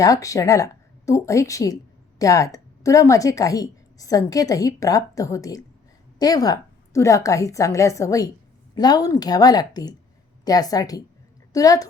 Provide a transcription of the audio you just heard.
ज्या क्षणाला तू ऐकशील त्यात तुला माझे काही संकेतही प्राप्त होतील. तेव्हा तुला काही चांगल्या सवयी लावून घ्यावा लागतील. त्यासाठी तुला.